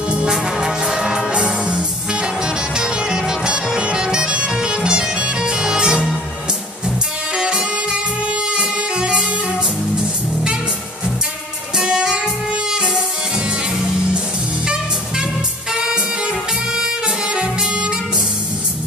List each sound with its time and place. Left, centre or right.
0.3 s music: centre
7.3 s music: right
11.7 s music: right
15.7 s music: centre